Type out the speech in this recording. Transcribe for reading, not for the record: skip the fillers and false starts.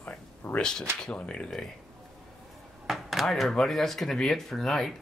My wrist is killing me today. All right, everybody, that's going to be it for tonight.